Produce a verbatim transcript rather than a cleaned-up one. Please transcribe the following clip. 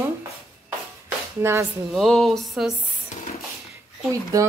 Nas louças, cuidando.